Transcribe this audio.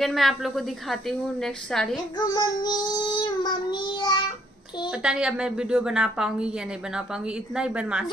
मैं आप लोग को दिखाती हूँ नेक्स्ट साड़ी। पता नहीं अब मैं वीडियो बना पाऊंगी या नहीं बना पाऊंगी, इतना ही बदमाशी।